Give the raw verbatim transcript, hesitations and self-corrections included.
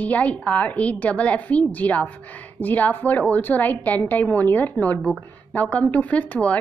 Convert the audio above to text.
G I R A F F E, giraffe. Giraffe word also write ten time on your notebook. Now come to fifth word.